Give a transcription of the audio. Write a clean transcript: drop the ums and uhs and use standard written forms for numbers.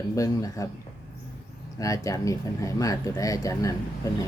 เบิ่งนะครับ อาจารย์นี่เพิ่นให้มาตัวใดอาจารย์นั้นเพิ่นให้